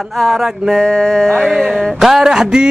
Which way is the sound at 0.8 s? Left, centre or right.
Centre.